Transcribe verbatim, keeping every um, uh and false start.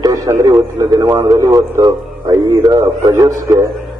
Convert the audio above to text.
ಅಂದ್ರೆ ಇವತ್ತಿನ ದಿನಮಾನದಲ್ಲಿ ಇವತ್ತು ಐದ ಪ್ರೆಷರ್ಸ್ಗೆ.